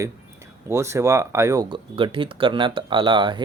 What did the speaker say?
गोसेवा आयोग गठीत करण्यात आला आहे.